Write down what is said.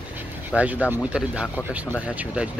Vai ajudar muito a lidar com a questão da reatividade.